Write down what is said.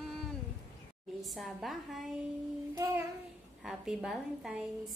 Sa bahay. Happy Valentine's.